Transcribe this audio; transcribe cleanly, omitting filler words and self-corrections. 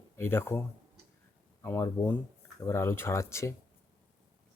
এই দেখো আমার বোন এবার আলু ছাড়াচ্ছে।